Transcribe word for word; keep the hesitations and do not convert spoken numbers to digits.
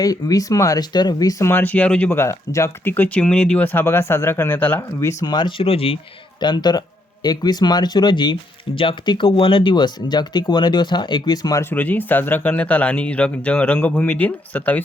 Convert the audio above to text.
वीस मार्च, तर वीस मार्च या रोजी बघा जागतिक चिमणी दिवस हा बघा साजरा करण्यात आला वीस मार्च रोजी. त्यानंतर एकवीस मार्च रोजी जागतिक वन दिवस, जागतिक वन दिवस हा एकवीस मार्च रोजी साजरा करण्यात आला आणि रंग ज- रंगभूमी दिन सत्तावीस.